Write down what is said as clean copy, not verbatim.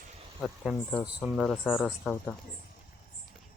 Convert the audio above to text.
अत्यंत सुंदर असा रस्ता होता.